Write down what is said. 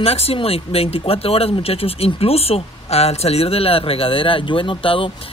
Máximo de 24 horas, muchachos. Incluso al salir de la regadera yo he notado